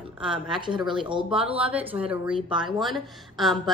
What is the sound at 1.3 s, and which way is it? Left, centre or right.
Speech, centre.